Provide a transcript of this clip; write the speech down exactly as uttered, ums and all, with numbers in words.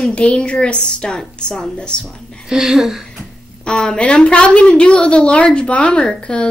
Dangerous stunts on this one. Um, and I'm probably gonna do it with a large bomber, 'cause